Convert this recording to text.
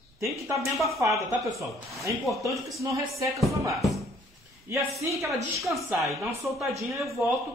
Tem que estar bem abafada, tá, pessoal? É importante porque senão resseca a sua massa. E assim que ela descansar e dar uma soltadinha, eu volto.